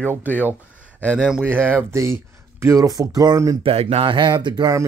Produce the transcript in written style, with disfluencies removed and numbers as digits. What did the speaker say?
Real deal. And then we have the beautiful garment bag. Now I have the garment.